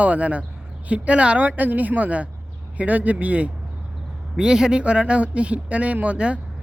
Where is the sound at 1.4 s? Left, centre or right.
Right.